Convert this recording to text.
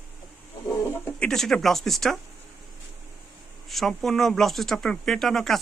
এটা সেটা ব্লাউজ পিসটা, সম্পূর্ণ ব্লাউজ পিসটা আপনার পেটানো কাজ।